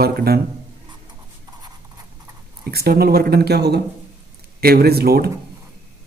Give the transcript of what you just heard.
Work done, external work done क्या होगा? Average load.